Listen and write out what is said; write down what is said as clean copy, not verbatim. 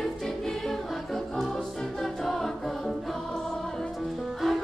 Drifted near like a ghost in the dark of night. I